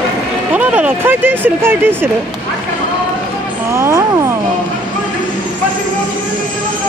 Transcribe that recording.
あららら、回転してる回転してる。ああ。